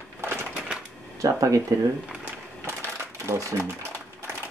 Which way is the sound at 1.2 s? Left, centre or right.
Right.